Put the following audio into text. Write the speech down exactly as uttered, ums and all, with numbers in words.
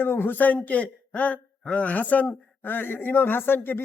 এবং হুসাইনকে, হ্যাঁ, হাসান, ইমাম হাসানকে।